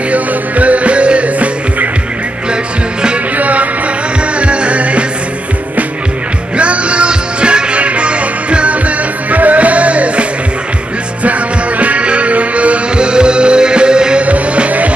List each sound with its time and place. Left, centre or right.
0.1 s music: right
3.3 s music: right
6.5 s music: right
11.2 s music: right
14.2 s music: right